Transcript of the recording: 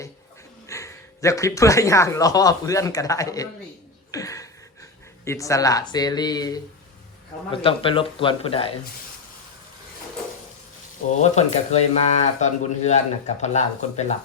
อยากพิดเพื่อย่างรอเพื่อนก็ได้ อิสระเสรี บ่ต้องไปรบกวนผู้ใด โอ้ย เพิ่นก็เคยมาตอนบุญเฮือนน่ะ กับพอลล่าเป็นคนไปรับ